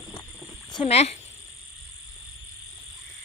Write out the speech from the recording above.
ใช่ไหม